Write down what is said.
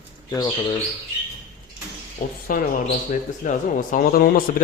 Gel bakalım. 30 tane vardı aslında, etmesi lazım ama salmadan olmazsa.